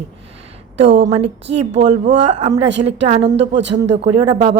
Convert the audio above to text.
তো মানে কি বলবো, আমরা আসলে একটু আনন্দ পছন্দ করি। ওরা বাবা।